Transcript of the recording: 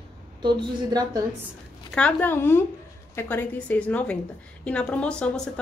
Todos os hidratantes, cada um é R$ 46,90. E na promoção você tá